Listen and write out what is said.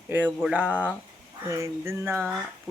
എവിടാ എന്തെന്നാ?